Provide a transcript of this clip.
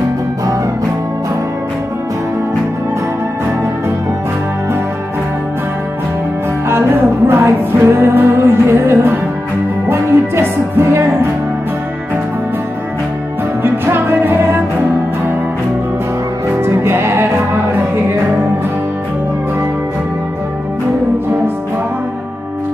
I look right through you when you disappear. You're coming in to get out of here. You just lie.